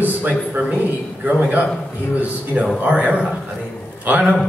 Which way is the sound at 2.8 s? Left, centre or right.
Right.